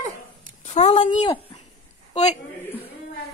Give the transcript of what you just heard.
Fala, Ninho. Oi.